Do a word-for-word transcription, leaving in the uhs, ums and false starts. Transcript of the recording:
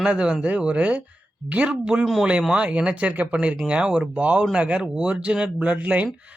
அது வந்து ஒரு கிர் புல் மூலயமா இனச்சேர்க்கை பண்ணியிருக்குங்க. ஒரு பாவ்நகர் original blood line.